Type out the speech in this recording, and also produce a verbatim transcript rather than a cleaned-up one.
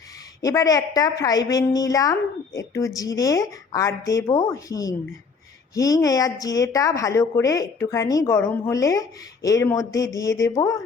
এবারে একটা fry pan নিলাম, একটু জিরে আর দেব হিং। হিং আর জিরেটা ভালো করে একটুখানি গরম হলে এর মধ্যে দিয়ে দেব।